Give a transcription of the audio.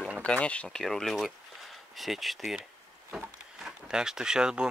Наконечники рулевые, все четыре. Так что сейчас будем.